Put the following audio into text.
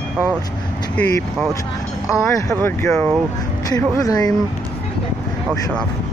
Teapot, teapot, I have a girl. Teapot was the name. Oh, shut up.